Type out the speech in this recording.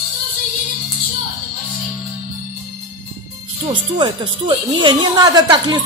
Кто же едет в черной машине? Что это, что? Не, не надо так лицо.